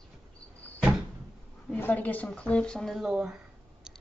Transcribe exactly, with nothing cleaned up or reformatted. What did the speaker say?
We about to get some clips on the little.